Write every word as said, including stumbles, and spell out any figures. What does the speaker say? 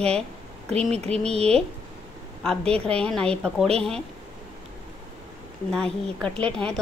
है, creamy creamy ये आप देख रहे हैं, ना ये पकोड़े हैं ना ही ये कटलेट हैं। तो।